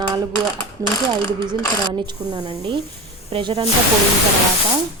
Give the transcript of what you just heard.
4 నుంచి 5 whistles రానిచ్చుకున్నానండి. Pressure అంతా పోయిన తర్వాత.